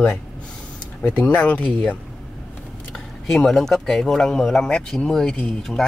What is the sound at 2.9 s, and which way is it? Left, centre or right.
Speech, centre.